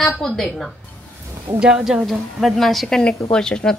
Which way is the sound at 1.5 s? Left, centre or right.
Centre.